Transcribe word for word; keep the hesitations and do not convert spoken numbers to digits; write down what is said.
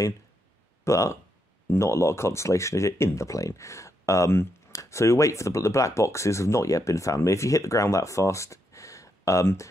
But not a lot of consolation if you're in the plane. Um, so you wait for the, the black boxes have not yet been found. I mean, if you hit the ground that fast, um,